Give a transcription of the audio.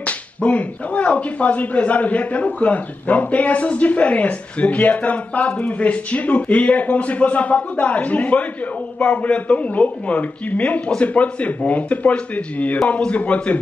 Bum! Então é o que faz o empresário rir até no canto. Então tem essas diferenças. Sim. O que é trampado, investido, e é como se fosse uma faculdade, né? E no funk, o bagulho é tão louco, mano, que mesmo você pode ser bom, você pode ter dinheiro, a música pode ser